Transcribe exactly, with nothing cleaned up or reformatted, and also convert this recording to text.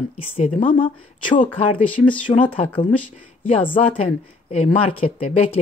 istedim ama çoğu kardeşimiz şuna takılmış. Ya zaten markette bekle.